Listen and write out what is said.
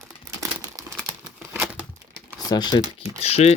Saszetki 3.